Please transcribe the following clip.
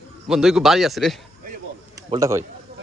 বন্ধু একটু বাড়ি আছে রে, বলটা কই?